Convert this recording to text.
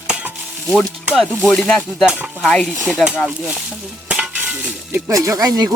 ગોડકી બધું ગોડી નાખ તું તાર 60-70% આલ દે. એક પૈસો કઈ નહીં.